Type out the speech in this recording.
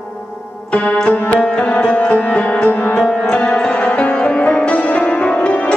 (no speech)